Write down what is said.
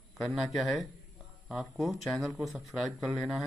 करना क्या है, आपको चैनल को सब्सक्राइब कर लेना है।